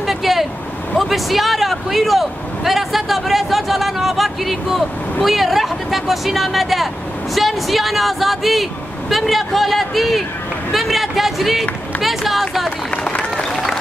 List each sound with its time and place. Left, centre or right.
0.0 s vehicle: centre
0.9 s speech: centre
12.9 s run: left